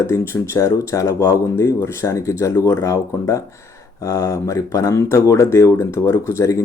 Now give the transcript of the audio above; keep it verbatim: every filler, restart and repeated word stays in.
దించుంచారు. చాలా బాగుంది. వర్షానికి జల్లు కూడా రాకుండా మరి పనంతా కూడా దేవుడు ఇంతవరకు జరిగింది.